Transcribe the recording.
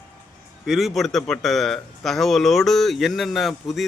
விரிவுபடுத்தப்பட்ட தகவலோடு என்னென்ன புதிய.